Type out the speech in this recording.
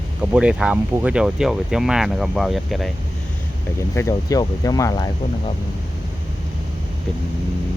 ก็บ่ได้ถามผู้เขาเจ้าเที่ยวไปเที่ยวมานะครับบ่าวยัดก็ได้ ก็เห็นเขาเจ้าเที่ยวไปเที่ยวมาหลายคนนะครับ เป็น